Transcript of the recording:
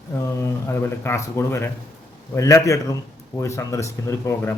അതുപോലെ കാസർഗോഡ് വരെ എല്ലാ തിയേറ്ററും പോയി സന്ദർശിക്കുന്ന ഒരു പ്രോഗ്രാം.